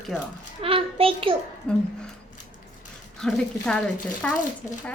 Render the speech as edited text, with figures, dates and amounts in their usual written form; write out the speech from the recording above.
വെക്കോ? ആ, വെക്കൂ. അവിടെ വെക്ക്, താഴെ വെച്ചത്, താഴെ വെച്ചത്.